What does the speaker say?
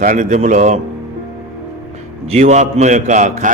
సాన్నిధ్యంలో జీవాత్మ యొక్క.